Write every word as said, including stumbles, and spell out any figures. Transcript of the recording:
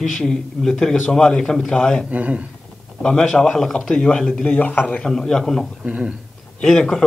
Saraakiishii militariga Soomaaliya ka midka ahaayeen baa meeshaa wax la qabtay iyo wax la dilay iyo wax cararay ka yaa ku noqday ciidan ka.